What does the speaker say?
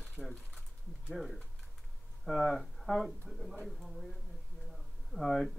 Jerry. How? Put the microphone right up next to your mouth. All right.